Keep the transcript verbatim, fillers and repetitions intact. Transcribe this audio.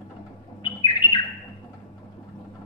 (no speech)